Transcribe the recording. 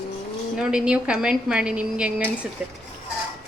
ನೋಡಿ, ನೀವು ಕಮೆಂಟ್ ಮಾಡಿ, ನಿಮ್ಗೆ ಹೆಂಗೆ ಅನಿಸುತ್ತೆ.